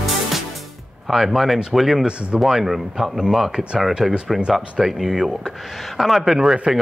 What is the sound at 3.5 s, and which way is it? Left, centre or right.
Speech, right.